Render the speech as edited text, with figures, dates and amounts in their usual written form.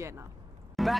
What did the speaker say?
Vienna.